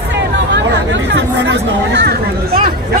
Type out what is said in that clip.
All right, I need some runners now. I need some runners.